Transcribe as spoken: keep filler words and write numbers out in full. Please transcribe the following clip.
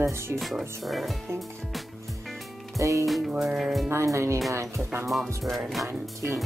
S Shoe Source for, I think they were nine ninety-nine because my mom's were nineteen.